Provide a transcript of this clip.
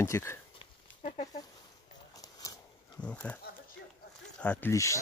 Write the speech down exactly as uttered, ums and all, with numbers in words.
Ну-ка. Отлично.